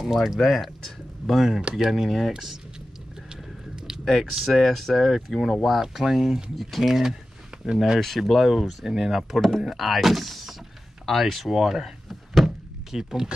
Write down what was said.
Like that. Boom. If you got any excess there, if you want to wipe clean, you can. Then there she blows, and then I put it in ice water. Keep them.